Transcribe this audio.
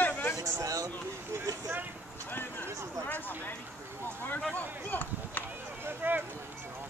Excel. This is like.